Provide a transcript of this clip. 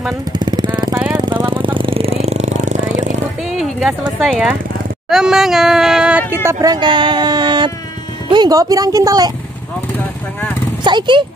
Nah, saya bawa motor sendiri. Nah, yuk ikuti hingga selesai ya. Semangat, kita berangkat. Kuwi nggo pirang kintal, Lek? 2,5 kintal. Saiki?